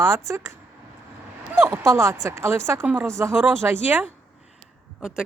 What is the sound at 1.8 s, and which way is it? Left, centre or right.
Speech, right.